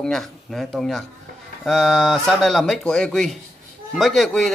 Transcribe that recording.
Nhạc đấy, tông nhạc. Sang đây là mic của EQ. Mic EQ.